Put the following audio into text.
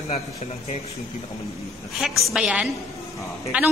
Natin siya ng hex, yung pinakamaliit na. Hex ba yan? Hex. Anong